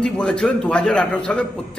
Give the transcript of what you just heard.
বলেছিলেন 2018 সালে প্রত্যেক।